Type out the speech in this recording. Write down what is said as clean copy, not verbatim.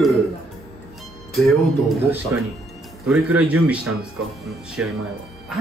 出ようと思った。確かに。どれくらい準備したんですか、試合前は。